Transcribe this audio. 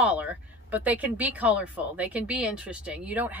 But they can be colorful. They can be interesting. You don't